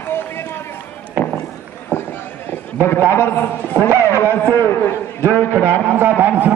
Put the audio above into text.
بختاور سنگھ USA جو کھڈارن دا مان۔